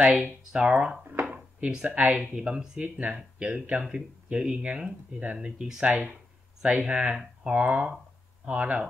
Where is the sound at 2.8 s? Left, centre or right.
Right.